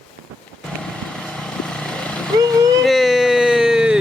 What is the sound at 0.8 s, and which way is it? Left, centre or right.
Vehicle, centre.